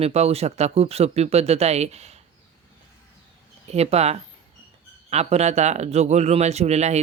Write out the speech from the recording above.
तुम्ही पाहू शकता, खूप सोपी पद्धत आहे. हे पहा, आपण आता जो गोल रुमाल शिवलेला आहे.